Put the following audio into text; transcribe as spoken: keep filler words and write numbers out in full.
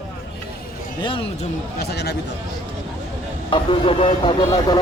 দেখেন বেচা কেনার ভিতর। আপনি যেখানে থাকেন না কেন।